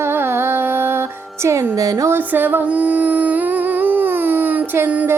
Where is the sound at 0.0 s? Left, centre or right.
Right.